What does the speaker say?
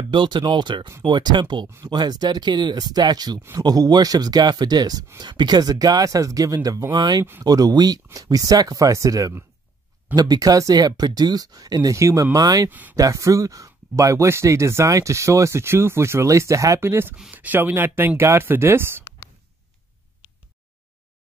Built an altar or a temple or has dedicated a statue or who worships God for this, because the gods has given the vine or the wheat we sacrifice to them. But because they have produced in the human mind that fruit by which they design to show us the truth which relates to happiness, shall we not thank God for this?